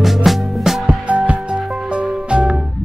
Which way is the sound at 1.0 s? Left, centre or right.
Right.